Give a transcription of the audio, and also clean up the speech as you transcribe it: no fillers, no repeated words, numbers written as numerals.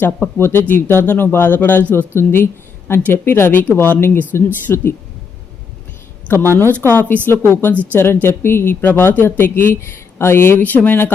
చెప్పకపోతే జీవితాంతం నువ్వు బాధపడాల్సి వస్తుంది అని చెప్పి రవికి వార్నింగ్ ఇస్తుంది శృతి. ఇక మనోజ్కు ఆఫీస్లో కూపన్స్ ఇచ్చారని చెప్పి ఈ ప్రభావతి అత్తయ్యకి ఏ విషయమైనా.